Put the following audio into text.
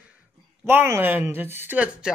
忘了呀，你这。